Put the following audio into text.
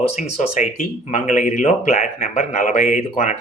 Housing society మంగళగిరిలో plot number 45 కొనటం.